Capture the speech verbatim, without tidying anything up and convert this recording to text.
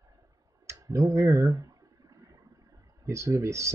No error. He's going to be.